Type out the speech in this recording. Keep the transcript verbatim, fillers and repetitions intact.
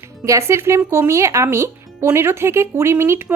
গ্যাসের ফ্লেম কমিয়ে আমি পনেরো থেকে কুড়ি মিনিট।